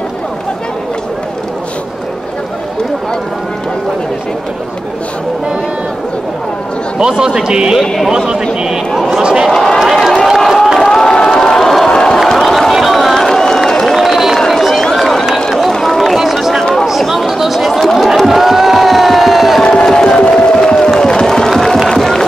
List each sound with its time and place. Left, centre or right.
7.0 s a man's voice: centre
9.2 s a sound: centre
9.5 s speech: centre
9.8 s run: centre
11.0 s crowd: centre
12.3 s a sound: centre
13.9 s a sound: centre
14.5 s run: centre
16.0 s run: centre
16.8 s chatter: centre
17.6 s crowd: centre
19.6 s crowd: centre
21.0 s a sound: centre
21.5 s crowd: centre